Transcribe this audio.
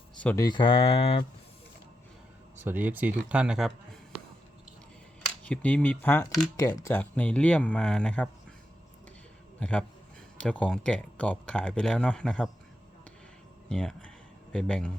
สวัสดีครับ สวัสดี FC ทุกท่านนะครับ คลิปนี้มีพระที่แกะจากในเลี่ยมมานะครับ เจ้าของแกะกรอบขายไปแล้วเนาะนะครับ เนี่ยไปแบ่ง